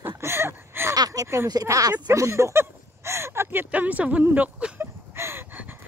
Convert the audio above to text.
Aakyat kami sa itaas, sa bundok. Akyat kami sa bundok.